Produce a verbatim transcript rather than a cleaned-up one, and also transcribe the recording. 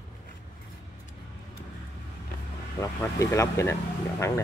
Lóc hết biết cái lóc vậy nè, giờ thắng nè.